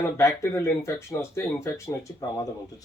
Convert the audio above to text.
Bacterial infection వస్తే infection వచ్చి ప్రమాదం ఉంటుంది.